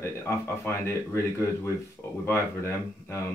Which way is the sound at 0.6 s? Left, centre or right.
Left.